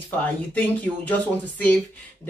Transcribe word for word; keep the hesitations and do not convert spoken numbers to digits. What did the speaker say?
Far. You think you just want to save the